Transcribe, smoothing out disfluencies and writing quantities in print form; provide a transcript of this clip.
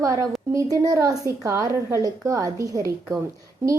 வரவு மிதுன ராசிக்காரர்களுக்கு அதிகரிக்கும்.